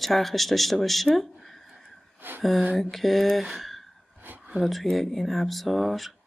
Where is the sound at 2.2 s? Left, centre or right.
Right.